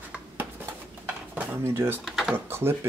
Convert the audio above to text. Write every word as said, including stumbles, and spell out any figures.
Let me just put a clip.